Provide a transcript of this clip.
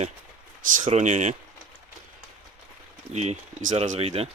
Schronienie. I zaraz wyjdę.